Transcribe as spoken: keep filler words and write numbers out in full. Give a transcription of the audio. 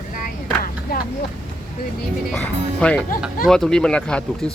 ไล่ คืนนี้ไม่ได้นอน ไม่เพราะว่าตรงนี้มันราคาถูกที่